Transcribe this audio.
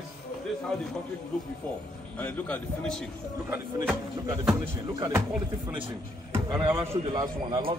This is how the concrete looked before. And look at the finishing, look at the finishing, look at the finishing, look at the quality finishing. And I will show the last one. I love.